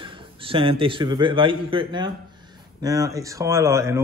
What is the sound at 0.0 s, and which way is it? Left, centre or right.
A man's voice, centre.